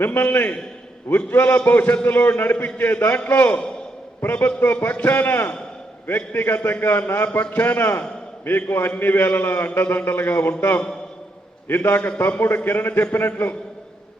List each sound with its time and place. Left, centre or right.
0.0 s a man's voice: left
11.7 s a man's voice: left
11.9 s a man's voice: left